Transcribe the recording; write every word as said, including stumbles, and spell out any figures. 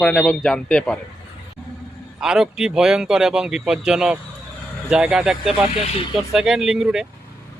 পারেন এবং জানতে পারেন। আরও একটি ভয়ঙ্কর এবং বিপজ্জনক জায়গা দেখতে পাচ্ছেন শিলচর সেকেন্ড লিঙ্ক রোডে।